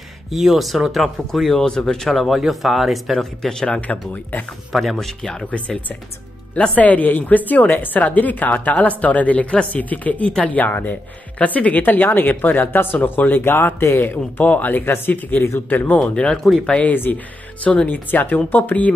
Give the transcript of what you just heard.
Io sono troppo curioso, perciò la voglio fare, spero che piacerà anche a voi. Ecco, parliamoci chiaro, questo è il senso. La serie in questione sarà dedicata alla storia delle classifiche italiane. Classifiche italiane che poi in realtà sono collegate un po' alle classifiche di tutto il mondo. In alcuni paesi sono iniziate un po' prima.